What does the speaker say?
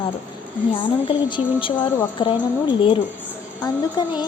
జ్ఞానం కలిగి జీవించేవారు ఒక్కరైనను లేరు. అందుకనే.